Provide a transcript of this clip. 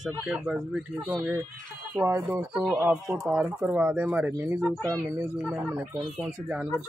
सबके बस भी ठीक होंगे। तो आज दोस्तों आपको तारुफ़ करवा दें हमारे मिनी ज़ू का। मिनी ज़ू में हमने कौन कौन से जानवर।